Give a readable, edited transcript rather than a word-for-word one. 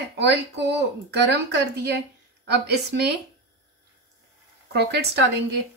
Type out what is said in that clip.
Oil को गरम कर दिया, अब इसमें क्रॉकेट्स डालेंगे।